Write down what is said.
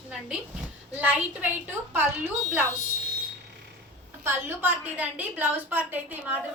అండి. Light weight పళ్ళు, blouse. పళ్ళు పార్ట్ ఇదండి. బ్లౌజ్ పార్ట్ అయితే ఈ మాదిరి.